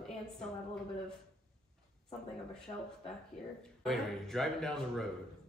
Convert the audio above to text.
And still have a little bit of something of a shelf back here. Wait a minute, you're driving down the road.